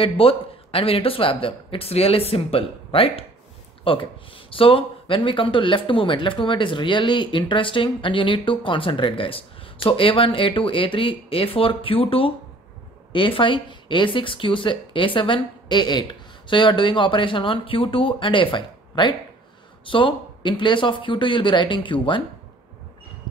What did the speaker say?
Both and we need to swap them. It's really simple, right? Okay. So when we come to left movement, left movement is really interesting and you need to concentrate, guys. So A1, A2, A3, A4, Q2, A5, A6, A7, A8. So you are doing operation on Q2 and A5, right? So in place of Q2, you'll be writing Q1.